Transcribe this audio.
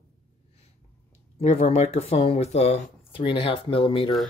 We have our microphone with a 3.5 millimeter